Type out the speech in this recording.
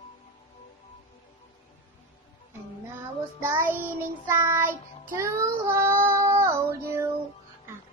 And I was dying inside to hold you.